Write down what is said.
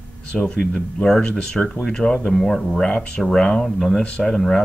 So if the larger the circle we draw, the more it wraps around on this side and wraps.